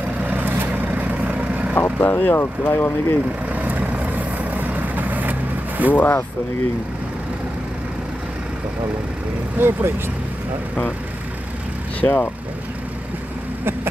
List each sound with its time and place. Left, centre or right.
0.2 s vehicle: right
2.0 s speech: left
3.5 s vehicle: right
5.9 s speech: left
9.6 s speech: right
12.0 s speech: left